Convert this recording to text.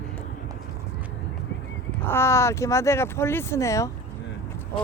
아, 기마대가 폴리스네요. 네.